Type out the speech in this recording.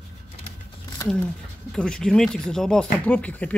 Короче, герметик задолбался, там пробки капец.